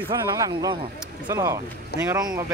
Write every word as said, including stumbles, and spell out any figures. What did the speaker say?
Son lang lang lo son ho ning rong.